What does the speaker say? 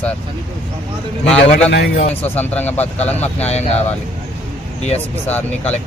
Sir. మా ఊర్లో స్వతంత్రంగా బతకాలని మాకు న్యాయం కావాలి. డిఎస్పీ సార్ని, కలెక్టర్.